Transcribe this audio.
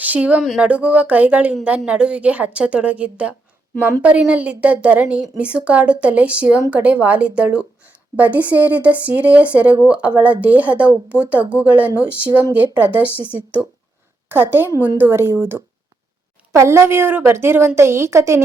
ಶಿವಂ ನಡುಗುವ ಕೈಗಳಿಂದ ನಡುವಿಗೆ ಹಚ್ಚತೊಡಗಿದ್ದ. ಮಂಪರಿನಲ್ಲಿದ್ದ ಧರಣಿ ಮಿಸುಕಾಡುತ್ತಲೇ ಶಿವಂ ಕಡೆ ವಾಲಿದ್ದಳು. ಬದಿ ಸೇರಿದ ಸೀರೆಯ ಸೆರಗು ಅವಳ ದೇಹದ ಉಬ್ಬು ತಗ್ಗುಗಳನ್ನು ಶಿವಂಗೆ ಪ್ರದರ್ಶಿಸಿತ್ತು. ಕತೆ ಮುಂದುವರಿಯುವುದು. ಪಲ್ಲವಿಯವರು ಬರೆದಿರುವಂಥ ಈ ಕತೆ.